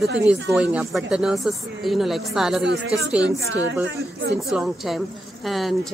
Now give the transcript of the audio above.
Everything is going up, but the nurses, like salary is just staying stable since long time. And